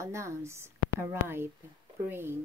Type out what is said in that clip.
Announce, arrive, bring.